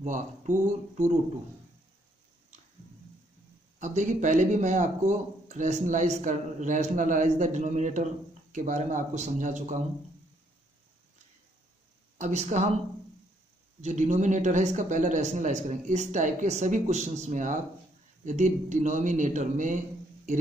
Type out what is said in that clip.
2 2 root 2। अब देखिए, पहले भी मैं आपको rationalise the denominator के बारे में आपको समझा चुका हूँ। अब इसका हम जो डिनोमिनेटर है इसका पहले रैशनलाइज करेंगे। इस टाइप के सभी क्वेश्चंस में आप यदि डिनोमिनेटर में